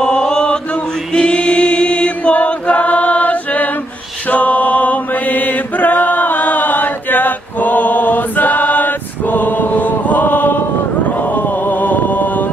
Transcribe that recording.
І покажем, що ми браття козацького роду.